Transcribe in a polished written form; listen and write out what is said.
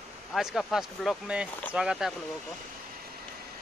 आज का first blog में स्वागत है आप लोगों को।